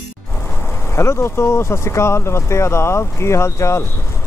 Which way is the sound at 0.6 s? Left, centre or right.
Left.